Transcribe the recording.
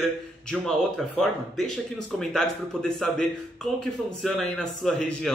De uma outra forma? Deixa aqui nos comentários para eu poder saber como que funciona aí na sua região.